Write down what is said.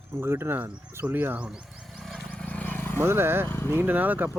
உங்ககிட்ட நான் சொல்லியே ஆகணும். முதல்ல நீண்ட நாளுக்கு அப்புறம்.